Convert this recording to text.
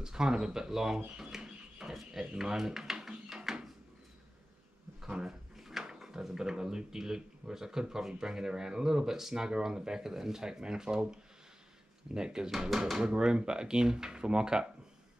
It's kind of a bit long at the moment. It kind of does a bit of a loop-de-loop, whereas I could probably bring it around a little bit snugger on the back of the intake manifold, and that gives me a little bit of wiggle room. But again, for mock-up,